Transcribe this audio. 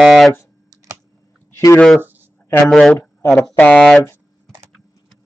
5. Huter, Emerald out of 5.